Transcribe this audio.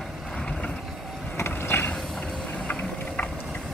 (no speech)